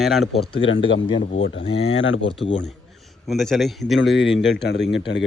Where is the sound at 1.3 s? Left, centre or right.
Left.